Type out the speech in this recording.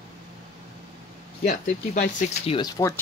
Yeah, 50 by 60. It was